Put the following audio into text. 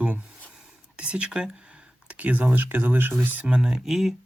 Тисячки. Такі залишки залишились в мене. І.